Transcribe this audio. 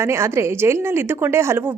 ಆದರೆ ಜೈಲಿನಲ್ಲಿದ್ದುಕೊಂಡೇ ಹಲವು.